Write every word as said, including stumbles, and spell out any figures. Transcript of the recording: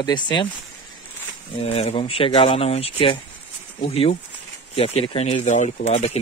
Descendo, é, vamos chegar lá na onde que é o rio, que é aquele carneiro hidráulico lá daquele.